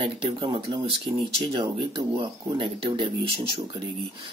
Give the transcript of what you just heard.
Negative का मतलब इसके नीचे जाओगे तो वो आपको negative deviation show करेगी।